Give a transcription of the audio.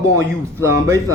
ဘီယူသၢဘ့ၣ်သ